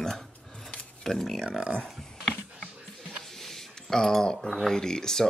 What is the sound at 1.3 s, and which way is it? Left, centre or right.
Speech, centre.